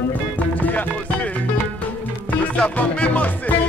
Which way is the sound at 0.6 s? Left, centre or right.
Left.